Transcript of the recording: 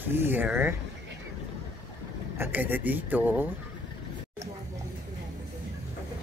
Here. Ang ganda dito.